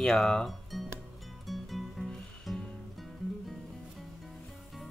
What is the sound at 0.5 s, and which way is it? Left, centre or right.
Music, centre.